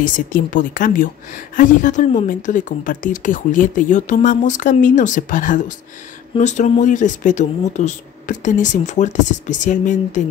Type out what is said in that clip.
Ese tiempo de cambio, ha llegado el momento de compartir que Julieta y yo tomamos caminos separados. Nuestro amor y respeto mutuos pertenecen fuertes, especialmente.